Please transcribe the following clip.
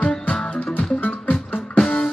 (no speech)